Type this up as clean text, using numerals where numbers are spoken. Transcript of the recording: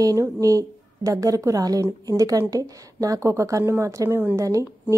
నేను నీ దగ్గరకు రాలేను, ఎందుకంటే నాకు ఒక కన్ను మాత్రమే ఉందని. నీ